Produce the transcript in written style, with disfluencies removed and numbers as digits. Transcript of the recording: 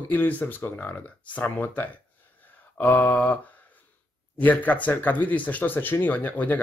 Ili srpskog naroda. Sramota je. Jer kad vidi se što se čini od njega.